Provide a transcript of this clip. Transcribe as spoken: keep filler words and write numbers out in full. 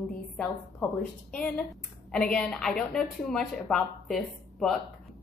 The self-published in. And again, I don't know too much about this book.